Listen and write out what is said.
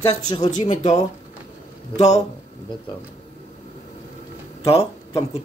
Teraz przechodzimy do Betonu. To, Tomku,